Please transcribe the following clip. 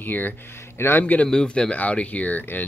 Here, and I'm going to move them out of here and